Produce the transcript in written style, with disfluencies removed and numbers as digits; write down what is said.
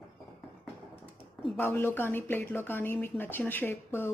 బౌల్లో కానీ ప్లేట్లో కానీ మీకు నచ్చిన షేప్.